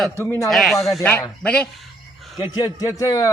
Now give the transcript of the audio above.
तुम्ही नालायक वागा त्या. म्हणजे त्याचे.